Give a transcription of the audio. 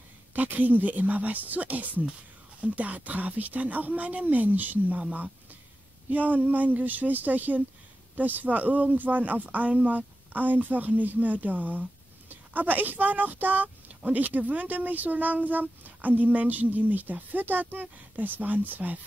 Da kriegen wir immer was zu essen. Und da traf ich dann auch meine Menschenmama. Ja, und mein Geschwisterchen, das war irgendwann auf einmal einfach nicht mehr da. Aber ich war noch da und ich gewöhnte mich so langsam an die Menschen, die mich da fütterten. Das waren zwei